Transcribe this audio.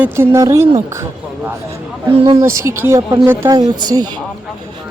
Йти на ринок. Ну, наскільки я пам'ятаю, цей.